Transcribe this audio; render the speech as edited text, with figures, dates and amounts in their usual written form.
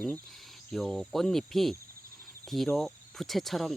요 꽃잎이 뒤로 부채처럼.